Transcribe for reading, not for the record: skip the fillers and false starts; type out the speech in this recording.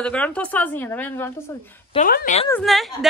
Agora eu não tô sozinha, tá vendo? Agora eu não tô sozinha. Pelo menos, né?